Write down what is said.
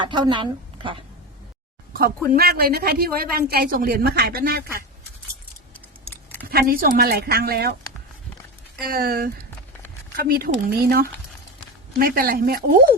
เท่านั้นค่ะ ขอบคุณมากเลยนะคะ ที่ไว้วางใจส่งเหรียญมาขายป้านาฏค่ะ ท่านนี้ส่งมาหลายครั้งแล้ว เออเขามีถุงนี้เนาะไม่เป็นไรไม่อู้